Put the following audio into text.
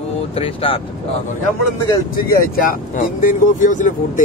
3 start. നമ്മളിന്ന് ഉച്ചയ്ക്ക് കഴിച്ച ഇന്ത്യൻ കോഫി ഹൗസിലെ ഫുഡ്.